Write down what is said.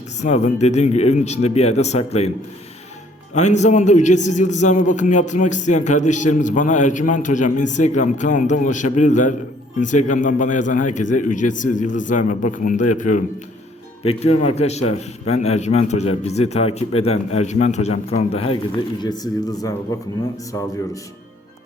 Alın. Dediğim gibi evin içinde bir yerde saklayın. Aynı zamanda ücretsiz yıldızname bakımı yaptırmak isteyen kardeşlerimiz bana Ercüment Hocam Instagram kanalından ulaşabilirler. Instagram'dan bana yazan herkese ücretsiz yıldızname bakımını da yapıyorum. Bekliyorum arkadaşlar. Ben Ercüment Hoca. Bizi takip eden Ercüment Hocam kanalında herkese ücretsiz yıldızname bakımını sağlıyoruz.